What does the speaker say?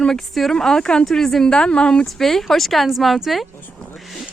İstiyorum. Alkan Turizm'den Mahmut Bey. Hoş geldiniz Mahmut Bey. Hoş bulduk.